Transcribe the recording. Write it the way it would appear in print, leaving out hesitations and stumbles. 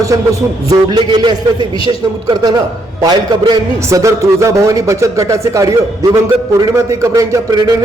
वर्षांपासून जोडले गेले असल्याचे विशेष नमूद करताना पायल कबरे यांनी सदर तुळजाभवानी बचत गटाचे कार्य दिवंगत पौर्णिमाताई कबरे यांच्या प्रेरणेने.